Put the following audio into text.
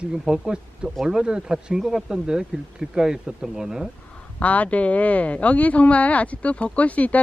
지금 벚꽃 얼마 전에 다 진 것 같던데 길가에 있었던 거는. 아, 네. 여기 정말 아직도 벚꽃이 있다.